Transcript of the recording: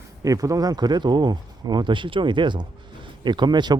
이 부동산 거래도 더 실종이 돼서 이 급매 처분.